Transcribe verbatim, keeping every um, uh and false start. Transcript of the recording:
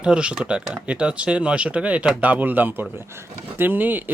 আঠারোশত টাকা, এটা হচ্ছে নয়শো টাকা, এটা ডাবল দাম পড়বে। তেমনি।